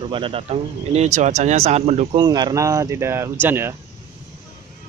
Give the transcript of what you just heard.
Pada datang. Ini cuacanya sangat mendukung karena tidak hujan ya.